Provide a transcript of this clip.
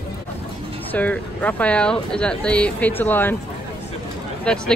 So Raphael is at the pizza line. That's the